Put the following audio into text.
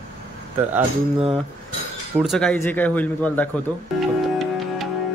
तर अजून पुढचं काही जे काय होईल मी तुम्हाला दाखवतो. फक्त.